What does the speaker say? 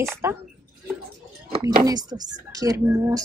Esta. Miren estos, qué hermosos.